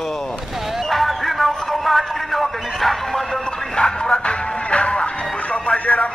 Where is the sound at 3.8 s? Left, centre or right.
Left.